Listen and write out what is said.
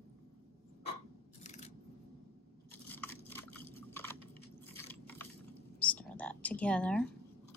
Stir that together.